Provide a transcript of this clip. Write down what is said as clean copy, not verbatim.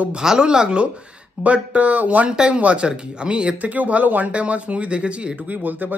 তো ভালো লাগলো, but one time watch আর কি। আমি এর থেকেও ভালো one time watch movie দেখেছি, এটুকুই বলতে পারি।